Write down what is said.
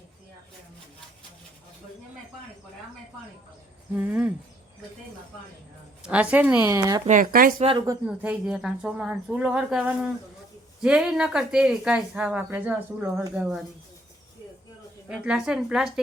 આ છે ને આપણે કાંઈસ વાળું ગતનું થઈ જાય, કારણ ચોમાસાનું ચૂલો હળગાવવાનું જેવી નકર તેવી કાંઈસ હાવ. આપણે જો આ ચૂલો હળગાવવાની એટલે આ છે ને પ્લાસ્ટિક.